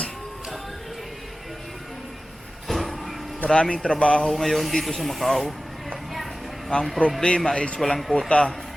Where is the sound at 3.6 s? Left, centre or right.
Left.